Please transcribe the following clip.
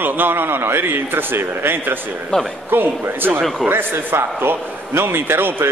No, no, no, no, eri in Trastevere, è in Trastevere. Vabbè. Comunque, insomma, resta il fatto, non mi interrompere.